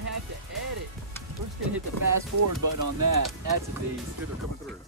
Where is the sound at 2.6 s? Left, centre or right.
Right.